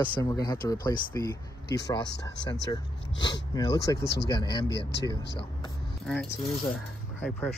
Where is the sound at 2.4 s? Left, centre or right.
Centre.